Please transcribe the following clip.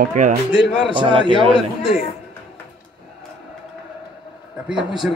Queda. Del Barça y ahora Koundé. La pide muy cerca.